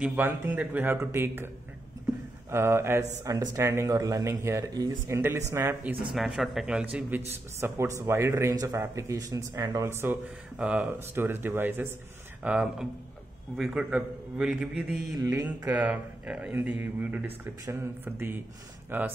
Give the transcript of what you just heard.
The one thing that we have to take as understanding or learning here is IntelliSnap is a snapshot technology which supports wide range of applications and also storage devices. We'll give you the link in the video description for the